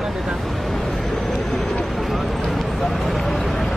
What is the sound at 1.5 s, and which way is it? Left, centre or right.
Vehicle, left.